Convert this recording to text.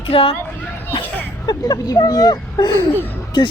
İkra. Gel bili bili. Keşke.